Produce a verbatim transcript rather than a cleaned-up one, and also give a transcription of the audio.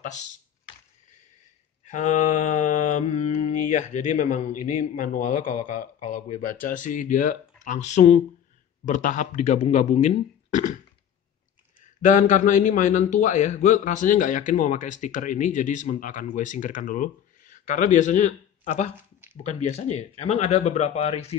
Atas. Um, ya, jadi memang ini manualnya kalau kalau gue baca sih dia langsung bertahap digabung-gabungin. Dan karena ini mainan tua ya, gue rasanya nggak yakin mau pakai stiker ini, jadi sementara akan gue singkirkan dulu. Karena biasanya apa? Bukan biasanya ya, emang ada beberapa review.